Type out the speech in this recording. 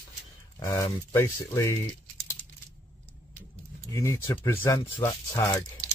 Basically, you need to present that tag.